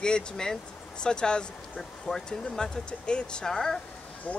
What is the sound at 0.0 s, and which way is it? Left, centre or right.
Speech, centre.